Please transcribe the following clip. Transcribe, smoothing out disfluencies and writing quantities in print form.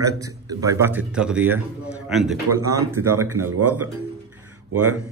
بايبات التغذية عندك. والآن تداركنا الوضع.